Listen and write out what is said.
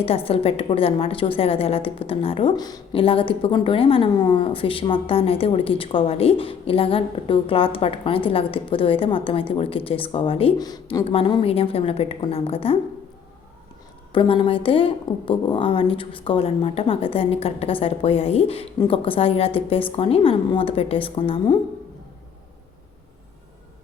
అయితే అస్సలు పెట్టకూడదు అనమాట. చూసారు కదా ఎలా తిప్పుతున్నారు. ఇలాగ తిప్పుకుంటూనే మనము ఫిష్ మొత్తాన్ని అయితే ఉడికించుకోవాలి. ఇలాగ టూ క్లాత్ పట్టుకొని అయితే ఇలాగ తిప్పుతూ అయితే మొత్తం అయితే ఉడికించేసుకోవాలి. ఇంక మనము మీడియం ఫ్లేమ్లో పెట్టుకున్నాం కదా. ఇప్పుడు మనమైతే ఉప్పు అవన్నీ చూసుకోవాలన్నమాట. మాకైతే అన్నీ కరెక్ట్గా సరిపోయాయి. ఇంకొకసారి ఇలా తిప్పేసుకొని మనం మూత పెట్టేసుకుందాము.